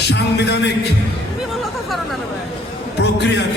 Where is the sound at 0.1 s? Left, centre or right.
Left.